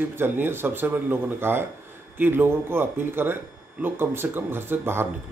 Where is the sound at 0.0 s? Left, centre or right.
Right.